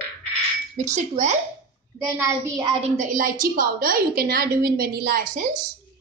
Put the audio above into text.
Mix it well. Then I'll be adding the elaichi powder. You can add even vanilla essence.